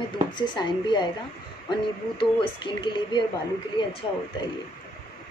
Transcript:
दूध से शाइन भी आएगा और नींबू तो स्किन के लिए भी और बालों के लिए अच्छा होता है ये।